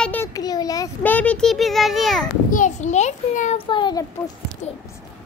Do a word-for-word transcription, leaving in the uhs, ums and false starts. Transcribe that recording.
The clueless baby thief is here. Yes, let's now follow the footsteps.